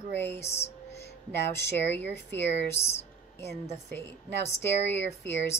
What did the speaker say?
Grace. Now share your fears in the face. Now stare your fears.